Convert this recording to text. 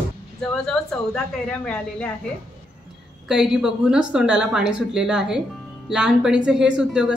जवळजवळ 14 कैऱ्या मिळालेल्या आहेत. कैरी बघूनच तोंडाला पाणी सुटलेलं आहे. लहानपणीचे हेच उद्योग.